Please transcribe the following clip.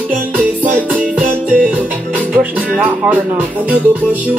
This brush is not hard enough. I no go pursue.